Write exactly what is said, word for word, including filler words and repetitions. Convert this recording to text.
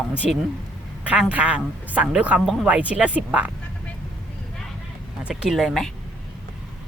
องชิ้น ข้างทางสั่งด้วยความว่องไวชิ้นละสิบบาท จะกินเลยไหม?